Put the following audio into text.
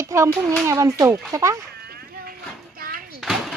เทอมพรุ่งนี้ไงวันศุกร์ใช่ปะ ปิดเทอมวันจันทร์